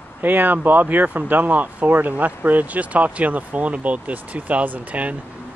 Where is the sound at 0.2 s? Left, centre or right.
Right.